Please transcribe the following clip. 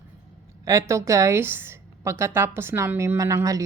Eto guys, pagkatapos namin mananghali.